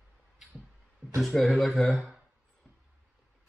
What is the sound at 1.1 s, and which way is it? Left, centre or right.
Speech, centre.